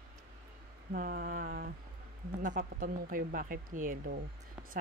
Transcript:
Na napapatanong kayo bakit yellow.